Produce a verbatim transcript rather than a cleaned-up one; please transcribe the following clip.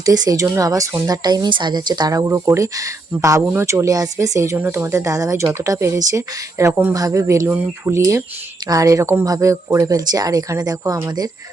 সেই জন্য আবার সন্ধ্যার টাইমেই সাজাচ্ছে তাড়াহুড়ো করে। বাবুনও চলে আসবে, সেই জন্য তোমাদের দাদাভাই যতটা পেরেছে এরকমভাবে বেলুন ফুলিয়ে আর এরকমভাবে করে ফেলছে। আর এখানে দেখো আমাদের।